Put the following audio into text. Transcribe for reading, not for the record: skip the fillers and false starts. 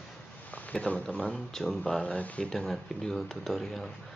Oke teman-teman, jumpa lagi dengan video tutorial.